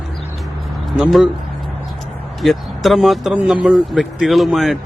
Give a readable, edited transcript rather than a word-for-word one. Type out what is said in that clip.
നമ്മൾ എത്രമാത്രം നമ്മൾ വ്യക്തികളുമായിട്ട്.